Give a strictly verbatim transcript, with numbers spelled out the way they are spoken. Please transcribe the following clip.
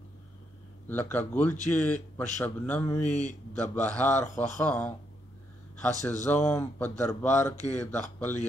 لکه ګل چې په شبنم وي د بهار خوښ، هسې زه وم په دربار کې د خپل.